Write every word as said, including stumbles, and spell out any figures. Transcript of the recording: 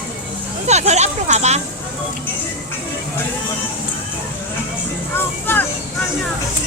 은서아, 저리 앞으로 가봐. 아, 오빠, 아니야.